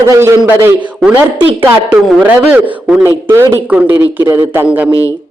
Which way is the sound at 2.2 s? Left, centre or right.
Right.